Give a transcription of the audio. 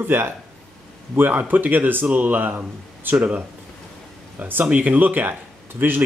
That, where I put together this little sort of a something you can look at to visually.